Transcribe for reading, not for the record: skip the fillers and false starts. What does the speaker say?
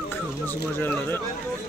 Kırmızı Macarlara.